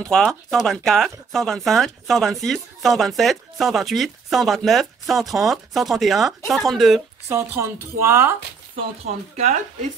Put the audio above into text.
3, 124, 125, 126, 127, 128, 129, 130, 131, 132, 133, 134 et